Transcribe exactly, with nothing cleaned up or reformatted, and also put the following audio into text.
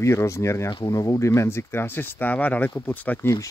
Rozměr, nějakou novou dimenzi, která se stává daleko podstatnější.